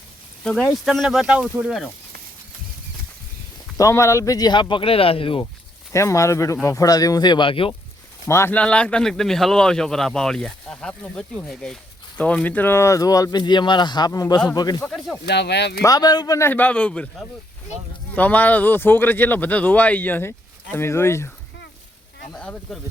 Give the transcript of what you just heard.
તો ગાઈસ, તમને બતાવું થોડી વાર. તો અમારા અલ્પેશજી હા પકડેલા છે, જુઓ. એમ મારું બેટું ભફડા જેવું છે. બાકી હો, માસ ના લાગતા ને કે તમે હલવાવશો પર આ પાવળિયા. આ હાપનું બચ્ચું છે ગાઈસ. તો મિત્રો, જુઓ, અલ્પેશજી અમારા હાપનું બસું પકડી. પકડશો. બાબર ઉપર નાખ, બાબર ઉપર. તો અમારા જો છોકરા કેટલા બધા જોવા આવી ગયા છે, તમે જોઈ છો. આ બધું કરો.